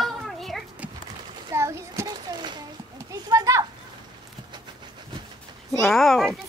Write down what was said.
Over here. So he's gonna show you guys. In 3, 2, 1, go. See? Wow. Practice.